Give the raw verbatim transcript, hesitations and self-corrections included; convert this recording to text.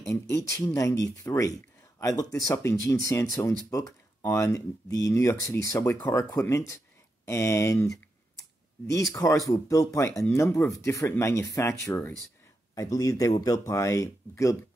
In eighteen ninety-three. I looked this up in Gene Sansone's book on the New York City subway car equipment, and these cars were built by a number of different manufacturers. I believe they were built by Gil-